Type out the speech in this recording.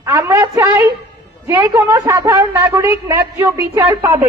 আমরা চাই যে কোনো সাধারণ নাগরিক ন্যায্য বিচার পাবে।